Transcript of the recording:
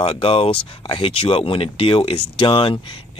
How it goes. I hit you up when the deal is done.